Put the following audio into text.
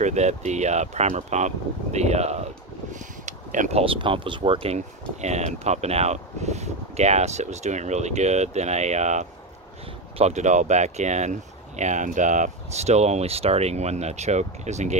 That the primer pump, the Empulse pump, was working and pumping out gas. It was doing really good. Then I plugged it all back in, and still only starting when the choke is engaged.